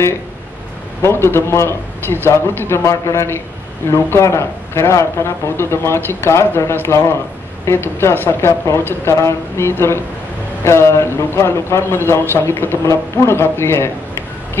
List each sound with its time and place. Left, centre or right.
1.0 s speech: left